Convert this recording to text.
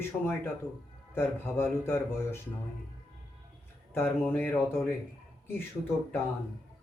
সময়টা তো তার ভাবালুতার বয়স নয়। তার মনের অতলে কি সুতোর টান।